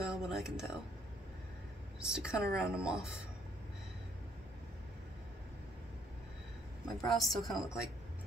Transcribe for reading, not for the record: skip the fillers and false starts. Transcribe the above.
But I can tell. Just to kind of round them off. My brows still kind of look like